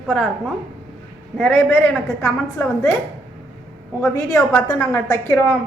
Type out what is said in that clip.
சூப்பராக இருக்கும். நிறைய பேர் எனக்கு கமெண்ட்ஸில் வந்து உங்கள் வீடியோவை பார்த்து நாங்கள் தைக்கிறோம்.